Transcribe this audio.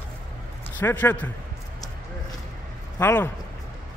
Sve četiri. Alo?